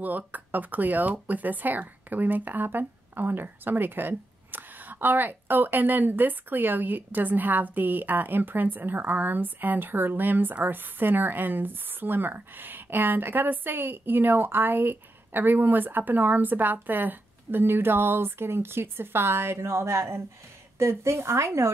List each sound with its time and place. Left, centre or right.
0.0 s a woman's voice: right